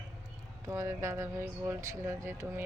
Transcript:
তোমাদের দাদাভাই বলছিল যে তুমি